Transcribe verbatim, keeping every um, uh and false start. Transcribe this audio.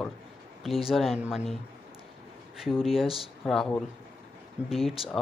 Pleasure and money. Furious, Rahul beats up.